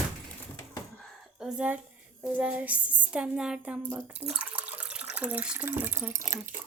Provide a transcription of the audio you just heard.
Özel özel sistemlerden baktım. Çok uğraştım bakarken.